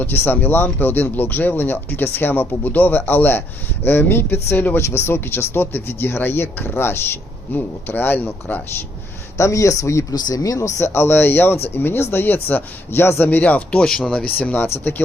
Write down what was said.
Ті самі лампи, один блок живлення, тільки схема побудови, але мій підсилювач високі частоти відіграє краще. Ну, от реально краще. Там є свої плюси-мінуси, але і мені здається, я заміряв точно на 18.